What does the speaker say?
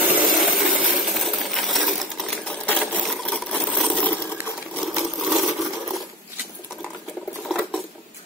(no speech)